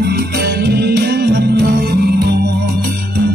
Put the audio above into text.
แต่เลี้ยงมันลง